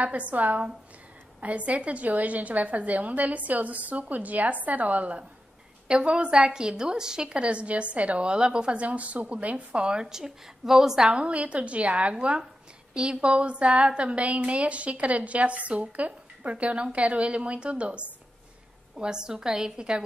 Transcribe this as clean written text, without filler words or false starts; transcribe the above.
Olá, pessoal! A receita de hoje a gente vai fazer um delicioso suco de acerola. Eu vou usar aqui 2 xícaras de acerola, vou fazer um suco bem forte, vou usar 1 litro de água e vou usar também meia xícara de açúcar, porque eu não quero ele muito doce. O açúcar aí fica a